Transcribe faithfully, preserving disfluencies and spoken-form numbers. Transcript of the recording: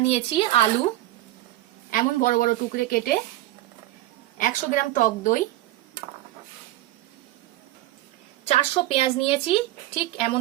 নিয়েছি আলু এমন বড় বড় টুকরে কেটে, একশো গ্রাম টক দই, চারশো পেঁয়াজ নিয়েছি ঠিক এমন।